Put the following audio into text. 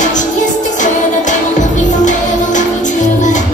Yes, they swear that they will love me forever, love me true. But